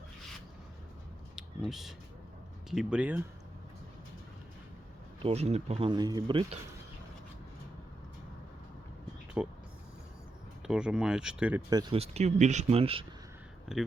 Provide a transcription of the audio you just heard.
Ось Кібрія. Теж непоганий гібрид. Теж має 4-5 листків, більш-менш.